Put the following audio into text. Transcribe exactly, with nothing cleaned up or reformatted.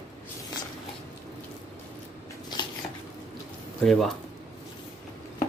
可以吧？